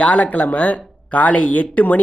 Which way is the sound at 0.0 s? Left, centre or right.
Left.